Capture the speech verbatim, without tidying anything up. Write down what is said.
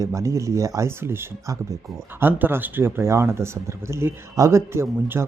ಮನೆಯಲ್ಲಿಯೇ ಐಸೋಲೇಷನ್ ಆಗಬೇಕು. ಅಂತಾರಾಷ್ಟ್ರೀಯ ಪ್ರಯಾಣದ ಸಂದರ್ಭದಲ್ಲಿ ಅಗತ್ಯ ಮುಂಜಾಗ್ರತೆ.